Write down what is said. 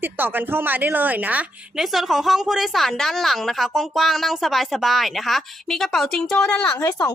ติดต่อกันเข้ามาได้เลยนะ ในส่วนของห้องผู้โดยสารด้านหลังนะคะ กว้างๆนั่งสบายๆนะคะ มีกระเป๋าจิงโจ้ด้านหลังให้2